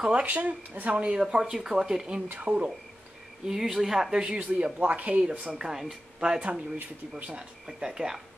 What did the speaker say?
Collection is how many of the parts you've collected in total. You usually have, there's usually a blockade of some kind by the time you reach 50%, like that gap.